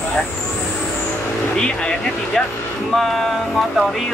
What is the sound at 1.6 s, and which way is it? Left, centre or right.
Speech, centre.